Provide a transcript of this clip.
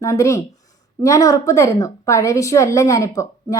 നന്ദിനി, ഞാൻ ഉറപ്പ് തരുന്നു, പഴയ വിഷു അല്ല ഞാനിപ്പോൾ.